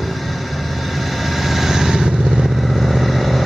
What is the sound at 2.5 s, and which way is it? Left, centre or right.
Vehicle, centre.